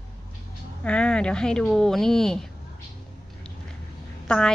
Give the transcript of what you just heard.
เดี๋ยวให้ดูนี่ ตาย